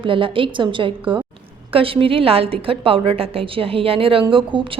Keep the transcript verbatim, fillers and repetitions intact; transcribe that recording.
आपल्याला एक चमचा इतकं काश्मीरी लाल तिखट पावडर टाकायची आहे. याने रंग खूप छान.